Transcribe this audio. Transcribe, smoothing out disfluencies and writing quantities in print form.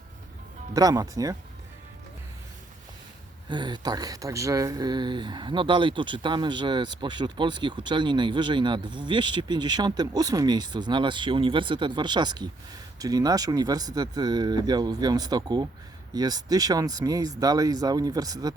Dramat, nie? Tak, także no dalej tu czytamy, że spośród polskich uczelni najwyżej na 258 miejscu znalazł się Uniwersytet Warszawski, czyli nasz Uniwersytet w Białymstoku jest 1000 miejsc dalej za Uniwersytet